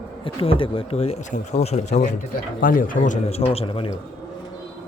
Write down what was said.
একটু দেখবো, একটু সমস্যা নেই, সমস্যা নেই, পানি হোক, সমস্যা নেই, সমস্যা নেই, পানি হোক।